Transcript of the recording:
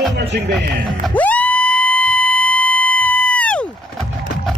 Marching Band. Woo!